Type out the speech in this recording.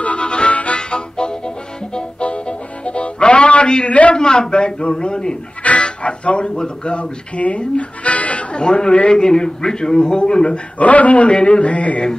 Lord, he left my back door running. I thought it was a garbage can. One leg in his britches and holding the other one in his hand.